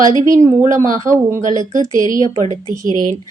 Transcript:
பதிவின் மூலமாக உங்களுக்கு தெரியப்படுத்துகிறேன்.